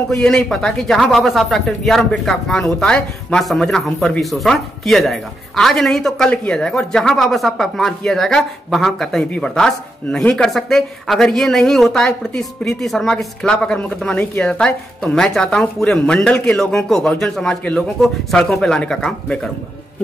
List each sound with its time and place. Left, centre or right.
0.1 s a woman's voice: centre
6.1 s a woman's voice: centre
13.6 s speech: centre